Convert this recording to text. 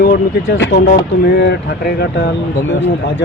निवडणुकीच्याच तोंडावर तुम्ही ठाकरे गटाला भाजप.